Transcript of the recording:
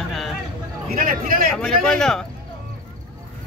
Tírale, tírale, Vamos, Leopoldo.